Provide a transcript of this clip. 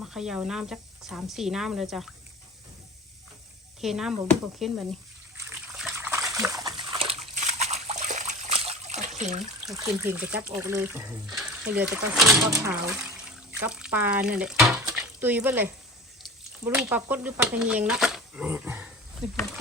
มาเขย่าน้ำจักสามสี่น้ำเลยจ้ะ เทน้ำบอกด้วยบอกเค้นแบบนี้ ปลาเข็งปลาเข็งเห็นก็จับออกเลย ให้เหลือแต่ปลาซิวปลาขาว กับปลาเนี่ยแหละ ตุยไปเลย บรูปลากดหรือปลากระเยงเนาะ